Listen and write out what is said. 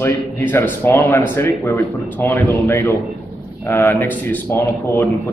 He's had a spinal anaesthetic where we put a tiny little needle next to your spinal cord and put